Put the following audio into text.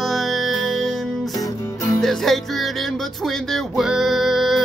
There's hatred in between their words.